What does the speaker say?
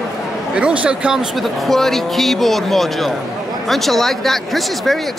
It also comes with a QWERTY keyboard module. Don't you like that? Chris is very